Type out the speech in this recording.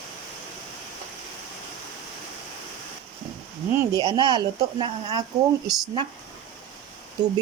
Di ana, luto na ang akong snack. Tubig.